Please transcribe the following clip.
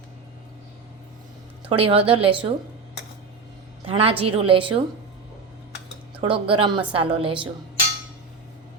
થોડી હળદર લેશું, ધાણા જીરું લેશું, થોડોક ગરમ મસાલો લેશું.